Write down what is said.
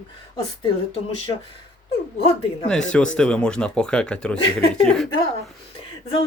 остили, тому що, ну, година. Ну, якщо остили, можна похекати, розігріти їх. Да.